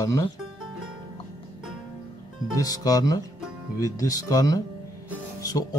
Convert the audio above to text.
Corner, this corner with this corner. So.